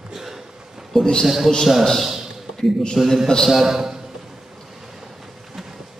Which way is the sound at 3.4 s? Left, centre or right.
Centre.